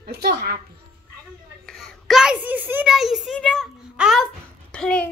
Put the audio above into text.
I'm so happy. Guys, you see that? You see that? I have play.